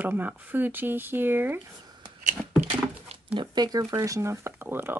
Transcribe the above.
Little Mount Fuji here. And a bigger version of that little